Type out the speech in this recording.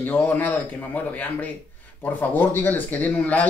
Yo nada de que me muero de hambre. Por favor, dígales que den un like.